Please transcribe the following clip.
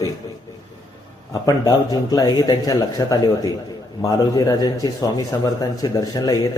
आपण डाव जिंकला हे त्यांच्या लक्षात आले होते. मालोजीराजांचे स्वामी समर्थांचे दर्शनाला येत.